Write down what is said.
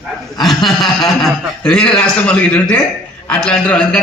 వేరే రాష్ట్రం వాళ్ళు ఉంటే అట్లా అంటారు. ఎందుకంటే.